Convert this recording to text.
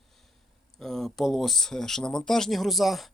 полос шиномонтажні груза.